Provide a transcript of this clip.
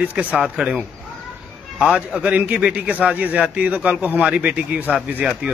इसके साथ खड़े हों। आज अगर इनकी बेटी के साथ ये ज्यादती हुई तो कल को हमारी बेटी के साथ भी ज्यादती हो।